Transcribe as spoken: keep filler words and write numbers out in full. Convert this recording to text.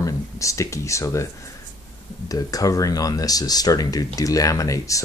And sticky, so the the covering on this is starting to delaminate. So.